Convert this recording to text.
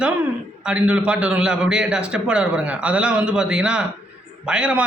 அப்படின்னு ஒரு பாட்டு வரும்ல, அப்போ அப்படியே ஸ்டெப் ஆட பாருங்க. அதெல்லாம் வந்து பார்த்தீங்கன்னா பயங்கரமாக.